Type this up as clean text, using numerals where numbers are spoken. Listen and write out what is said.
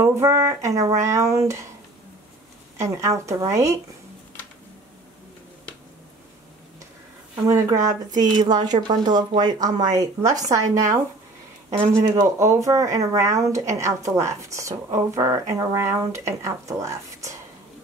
Over and around and out the right. I'm going to grab the larger bundle of white on my left side now, and I'm going to go over and around and out the left. So over and around and out the left.